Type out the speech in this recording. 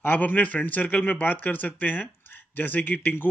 आप अपने friend circle में बात कर सकते हैं, जैसे कि टिंकू।